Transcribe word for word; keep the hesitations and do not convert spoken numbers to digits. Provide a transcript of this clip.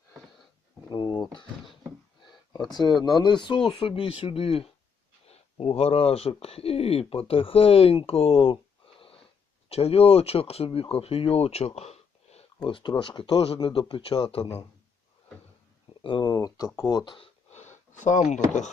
От. А це нанесу собі сюди у гаражик і потихеньку чайочок собі, кофійочок. Ось трошки теж не допечатано. О, так от. Сам потихеньку.